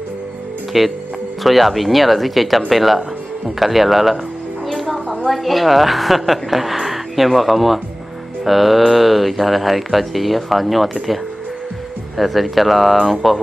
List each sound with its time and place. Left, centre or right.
0.7 s speech: centre
4.6 s music: centre
5.3 s speech: centre
12.2 s speech: centre